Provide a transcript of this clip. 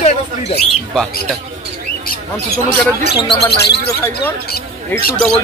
একটা স্প্লিট আছে। বাহ। নাম Sutanu Chatterjee, phone number 905182।